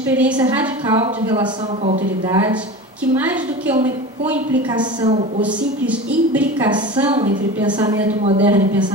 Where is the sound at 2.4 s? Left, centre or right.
Centre.